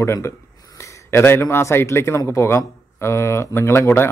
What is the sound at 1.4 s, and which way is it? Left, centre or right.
A man's voice, left.